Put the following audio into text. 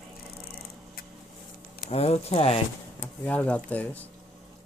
Okay, I forgot about those.